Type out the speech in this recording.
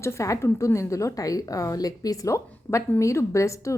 కొంచెం ఫ్యాట్ ఉంటుంది ఇందులో లెగ్ పీస్లో, బట్ మీరు బ్రెస్ట్.